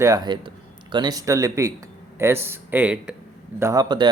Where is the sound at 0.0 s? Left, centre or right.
Centre.